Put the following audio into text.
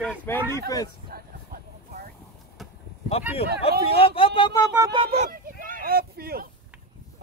Man defense. Upfield, upfield, up, up, up, up, up, up, up. Upfield.